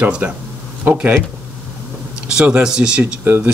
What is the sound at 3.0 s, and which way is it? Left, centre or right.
Speech, right.